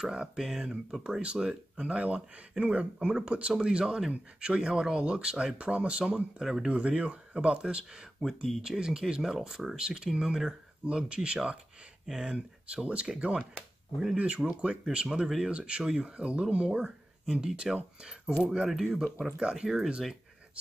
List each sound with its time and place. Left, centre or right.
0.1 s speech: centre
1.2 s speech: right
8.2 s speech: centre; by 15.2 s right
15.2 s speech: centre
15.5 s speech: right